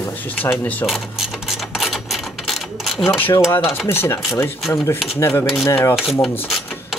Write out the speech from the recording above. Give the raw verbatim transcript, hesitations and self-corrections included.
Let's just tighten this up. I'm not sure why that's missing actually. I wonder if it's never been there or someone's